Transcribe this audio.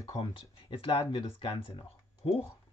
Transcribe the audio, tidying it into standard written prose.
Kommt. Jetzt laden wir das Ganze noch hoch.